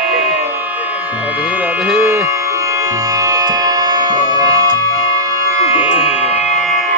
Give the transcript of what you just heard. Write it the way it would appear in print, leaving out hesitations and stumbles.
Radhe Radhe.